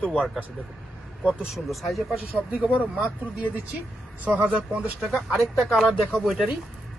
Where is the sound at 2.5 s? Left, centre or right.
Right.